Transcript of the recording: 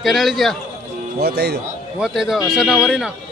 ಏನು ಹೇಳಿದ್ಯಾ? 35. 35. ಹಸನ ವರಿನ?